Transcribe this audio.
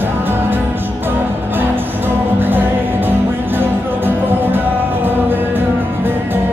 Times, but that's okay. We just look for love in.